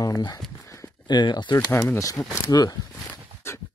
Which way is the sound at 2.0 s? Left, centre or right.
Left.